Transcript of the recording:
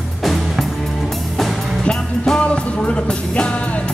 Captain Carlos was a river fishing guy.